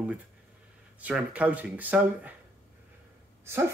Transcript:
With ceramic coating. So